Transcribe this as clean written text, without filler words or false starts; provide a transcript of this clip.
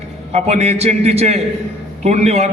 आपण HNTचे तोडणी.